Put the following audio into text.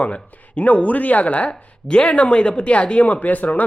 இன்னும் உறுதியாகலை. ஏன் நம்ம இதை பற்றி அதிகமாக பேசுகிறோம்னா,